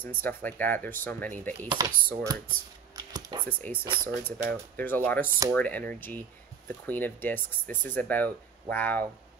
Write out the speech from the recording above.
And stuff like that. There's so many. The Ace of Swords. What's this Ace of Swords about? There's a lot of sword energy. The Queen of Discs. This is about, wow.